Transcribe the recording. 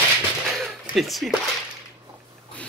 Did you?